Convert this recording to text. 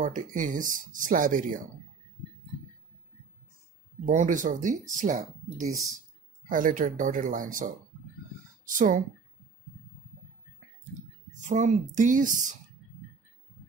Is slab area, boundaries of the slab, these highlighted dotted lines are. So from these